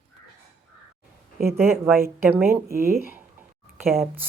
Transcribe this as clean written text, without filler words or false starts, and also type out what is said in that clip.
ഇത് vitamin E caps.